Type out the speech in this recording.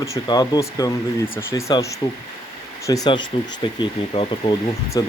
А доска, ну, дивіться, 60 штук, 60 штук штакетника, отакого двох, це.